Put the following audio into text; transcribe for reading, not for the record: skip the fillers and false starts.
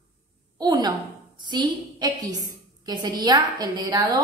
1, ¿sí? X, que sería el de grado